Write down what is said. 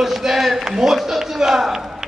そしてもう一つは。